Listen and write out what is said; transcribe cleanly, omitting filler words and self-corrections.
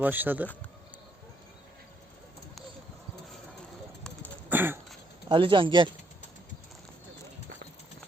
Başladı. Alican gel.